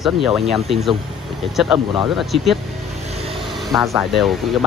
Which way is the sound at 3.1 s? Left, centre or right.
Centre.